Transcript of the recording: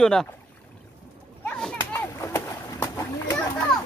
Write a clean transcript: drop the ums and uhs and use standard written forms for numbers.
না।